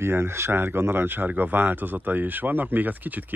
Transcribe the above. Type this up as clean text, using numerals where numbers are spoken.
Ilyen sárga, narancssárga változatai is vannak, még ez kicsit.